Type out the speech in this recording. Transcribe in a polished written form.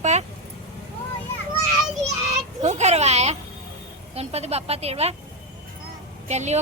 શું કરવા આયા? ગણપતિ બાપ્પા તેડવા? પહેલી.